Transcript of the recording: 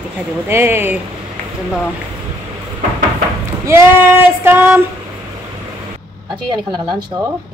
Dikhai dibo de. Chalo. Yes, come. Aji ami khan laga lunch toh.